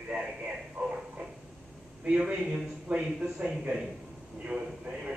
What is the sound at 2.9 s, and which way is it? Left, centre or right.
Speech, right.